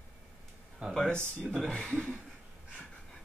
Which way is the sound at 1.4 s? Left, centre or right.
Centre.